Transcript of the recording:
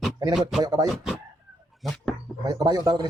Kanina gyud kabayo kabayo. No? Kabayo kabayo ang tawag ni.